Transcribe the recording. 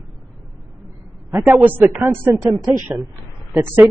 Right? That was the constant temptation that Satan